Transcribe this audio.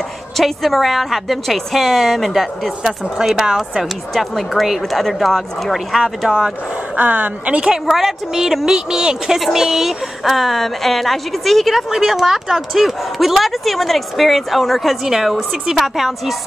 Chase them around, have them chase him, and just does some play battle. So he's definitely great with other dogs if you already have a dog. And he came right up to me to meet me and kiss me. And as you can see, he could definitely be a lap dog too. We'd love to see him with an experienced owner because, you know, 65 pounds, he's